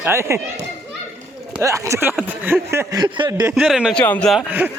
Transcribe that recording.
काय डेंजर आहे नशू आमचा.